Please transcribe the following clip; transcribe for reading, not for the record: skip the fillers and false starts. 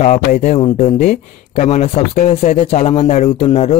Top అయితే ఉంటుంది. ఇంకా మన సబ్స్క్రైబర్స్ అయితే చాలామంది అడుగుతున్నారు.